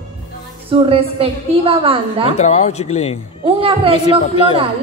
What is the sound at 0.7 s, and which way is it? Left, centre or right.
A woman's voice, centre.